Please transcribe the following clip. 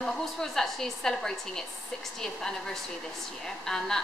Horseworld is actually celebrating its 60th anniversary this year, and that